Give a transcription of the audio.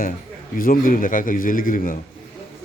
110 grivna kanka, 150 grivna.